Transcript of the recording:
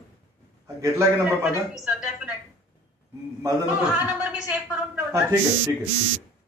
हा, घेतला का नंबर माझा? Sir, definitely. माझा नंबर. हा नंबर मी सेव्ह करून ठेवला. हां, ठीक आहे, ठीक आहे, ठीक आहे.